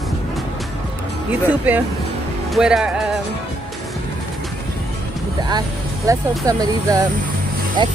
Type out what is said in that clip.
YouTubing with our let's hope some of these.